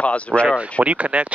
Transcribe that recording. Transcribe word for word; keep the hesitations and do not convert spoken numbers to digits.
Right? Positive charge. When you connect.